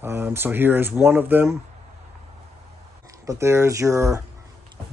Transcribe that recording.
So here is one of them. But there's your